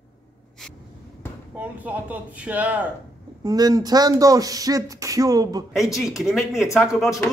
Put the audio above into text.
Also the chair. Nintendo shit cube. Hey G, can you make me a Taco Bell chalupa?